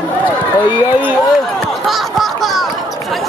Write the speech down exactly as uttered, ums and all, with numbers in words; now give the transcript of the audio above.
Oi, oi, oi.